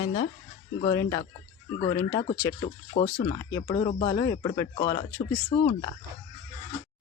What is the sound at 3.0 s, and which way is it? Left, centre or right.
Speech, left.